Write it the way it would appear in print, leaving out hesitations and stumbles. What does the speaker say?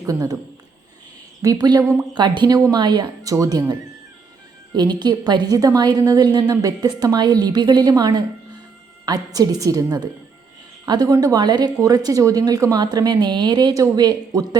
ക്കുന്നതും. വിപുലവും കഠിനവുമായ ചോദ്യങ്ങൾ എനിക്ക് പരിചിതമായിരുന്നതിൽ നിന്നും വ്യത്യസ്തമായ ലിപികളിലുമാണ് അച്ചടിച്ചിരുന്നത്. അതുകൊണ്ട് വളരെ കുറച്ച് ചോദ്യങ്ങൾക്ക് മാത്രമേ നേരെ ചൊവ്വേ ഉത്തരം.